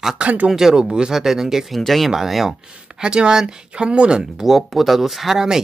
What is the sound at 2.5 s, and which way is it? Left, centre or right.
Speech, right.